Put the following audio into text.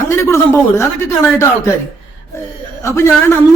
അങ്ങനെയൊക്കെയുള്ള സംഭവങ്ങൾ അതൊക്കെ കാണാനായിട്ട് ആൾക്കാർ. അപ്പൊ ഞാൻ അന്ന്